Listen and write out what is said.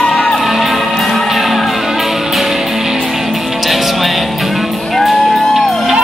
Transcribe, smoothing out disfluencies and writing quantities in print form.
Dick Swain.